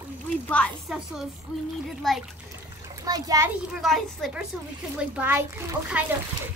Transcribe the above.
We bought stuff, so if we needed, like, my dad, he forgot his slippers, so we could like buy all kind of.